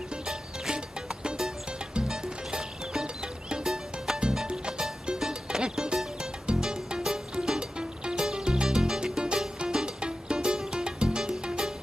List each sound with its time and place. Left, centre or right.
0.1 s music: centre